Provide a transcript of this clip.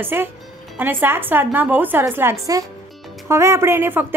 જશે અને શાક સ્વાદમાં બહુ સરસ લાગશે. હવે આપણે એને ફક્ત